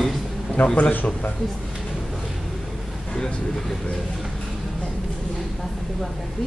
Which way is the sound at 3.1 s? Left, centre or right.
Centre.